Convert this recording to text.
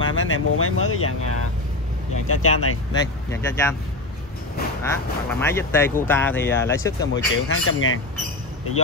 Mấy anh em mua máy mới cái dàn cha chan này, đây dàn cha chan đó, hoặc là máy ZT Kuta thì lãi suất là 10 triệu tháng trăm ngàn. Thì do